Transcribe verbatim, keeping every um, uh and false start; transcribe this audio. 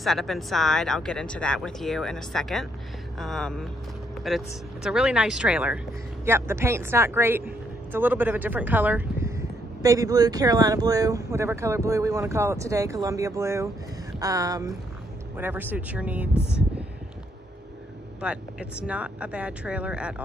Setup inside, I'll get into that with you in a second. Um, but it's, it's a really nice trailer. Yep, the paint's not great. It's a little bit of a different color. Baby blue, Carolina blue, whatever color blue we want to call it today, Columbia blue, um, whatever suits your needs. But it's not a bad trailer at all.